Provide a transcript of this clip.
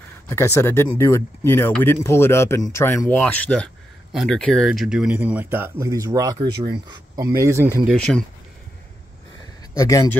Like I said, I didn't do it, you know, we didn't pull it up and try and wash the undercarriage or do anything like that. Like, these rockers are in amazing condition. Again,